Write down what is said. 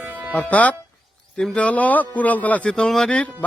অর্থাৎ টিমটা হলো কুড়ালতলা চিতলমারির।